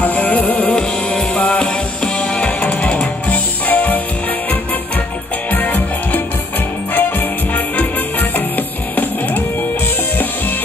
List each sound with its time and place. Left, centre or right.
0.0 s music: left
1.6 s music: centre; by 4.0 s left
5.5 s music: left